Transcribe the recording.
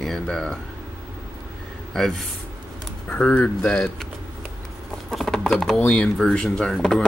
And I've heard that the Bolion versions aren't doing